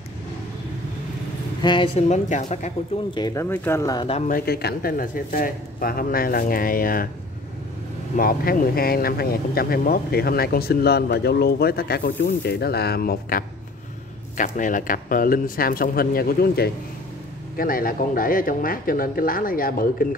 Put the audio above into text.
Hi, xin mến chào tất cả cô chú anh chị đến với kênh là Đam Mê Cây Cảnh TNCT. Và hôm nay là ngày 1 tháng 12 năm 2021. Thì hôm nay con xin lên và giao lưu với tất cả cô chú anh chị đó là một cặp. Cặp này là cặp linh sam song hình nha cô chú anh chị. Cái này là con để ở trong mát cho nên cái lá nó ra bự kinh.